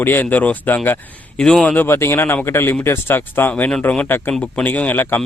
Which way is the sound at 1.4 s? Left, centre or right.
Centre.